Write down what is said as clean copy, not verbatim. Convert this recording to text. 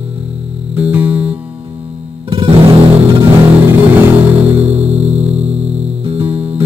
(no speech)